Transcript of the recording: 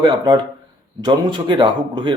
আপনার জন্মছকে রাহু গ্রহের।